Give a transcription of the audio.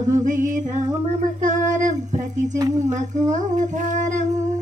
రఘువీర మమకారం ప్రతి జన్మకు ఆధారం.